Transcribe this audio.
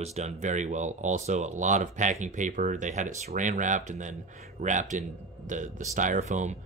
Was done very well. Also, a lot of packing paper. They had it saran wrapped and then wrapped in the styrofoam.